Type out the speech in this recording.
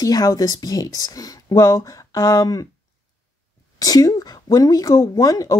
See how this behaves. Well, 2, when we go 1